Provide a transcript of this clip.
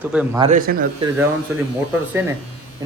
તો ભાઈ, મારે છે ને અત્યારે જવાનું છે, ઓલી મોટર છે ને.